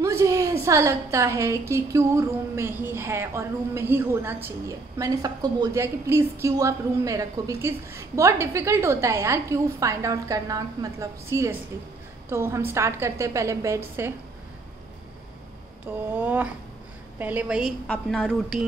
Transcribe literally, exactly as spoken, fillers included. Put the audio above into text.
मुझे ऐसा लगता है कि क्यू रूम में ही है और रूम में ही होना चाहिए। मैंने सबको बोल दिया कि प्लीज़ क्यू आप रूम में रखो, because बहुत डिफ़िकल्ट होता है यार Q find out करना, मतलब सीरियसली। तो हम स्टार्ट करते हैं पहले बेड से। तो पहले वही अपना रूटीन।